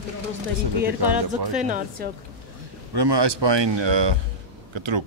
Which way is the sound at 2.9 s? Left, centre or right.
Right.